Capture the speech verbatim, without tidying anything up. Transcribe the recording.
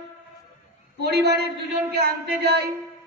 পরিবারের দুজনকে আনতে যাই।